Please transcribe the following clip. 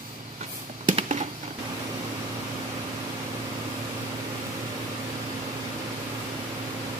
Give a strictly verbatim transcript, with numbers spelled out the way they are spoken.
(no speech)